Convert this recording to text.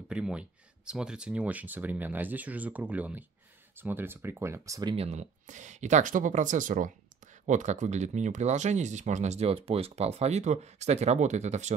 Прямой. Смотрится не очень современно, а здесь уже закругленный. Смотрится прикольно, по-современному. Итак, что по процессору? Вот как выглядит меню приложений. Здесь можно сделать поиск по алфавиту. Кстати, работает это все.